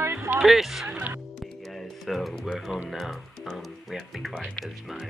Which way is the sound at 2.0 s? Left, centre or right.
Centre.